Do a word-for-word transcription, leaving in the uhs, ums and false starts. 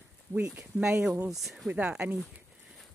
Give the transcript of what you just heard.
Weak males without any